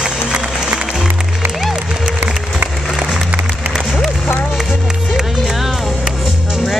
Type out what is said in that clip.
Ooh, Carl's in the suit. I know. All right.